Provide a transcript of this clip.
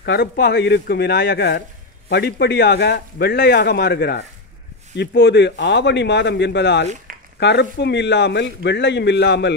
கருப்பாக இருக்கும் விநாயகர் படிப்படியாக வெள்ளையாக மாறுகிறார். இப்போது ஆவணி மாதம் என்பதால் கருப்பும் இல்லாமல் வெள்ளையும் இல்லாமல்.